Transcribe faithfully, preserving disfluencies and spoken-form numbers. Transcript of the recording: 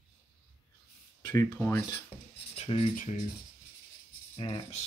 two point two two amps.